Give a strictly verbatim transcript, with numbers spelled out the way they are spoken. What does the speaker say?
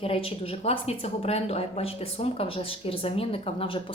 Речі дуже класні цього бренду, а як бачите, сумка вже з шкір-замінника, вона вже.